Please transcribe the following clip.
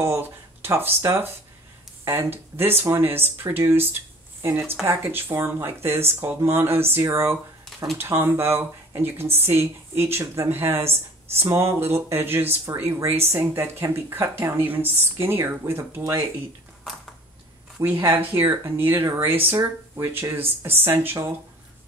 Called Tough Stuff, and this one is produced in its package form like this, called Mono Zero from Tombow, and you can see each of them has small little edges for erasing that can be cut down even skinnier with a blade. We have here a kneaded eraser, which is essential.